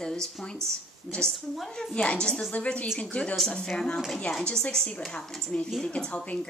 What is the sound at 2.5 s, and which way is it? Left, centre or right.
Speech, left.